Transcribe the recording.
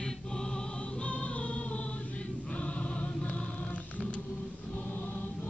Положим за нашу свободу.